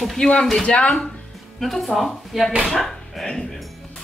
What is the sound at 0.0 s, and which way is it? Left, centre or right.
Speech, centre.